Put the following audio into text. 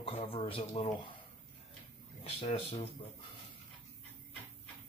Cover is a little excessive, but.